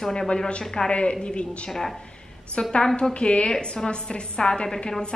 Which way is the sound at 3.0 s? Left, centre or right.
Left.